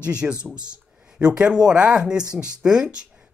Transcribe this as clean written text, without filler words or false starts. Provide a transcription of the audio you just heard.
De Jesus. Eu quero orar nesse instante.